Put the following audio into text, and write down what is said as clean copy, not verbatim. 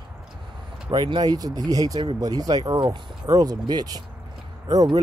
Right now, he hates everybody. He's like Earl. Earl's a bitch. Earl really.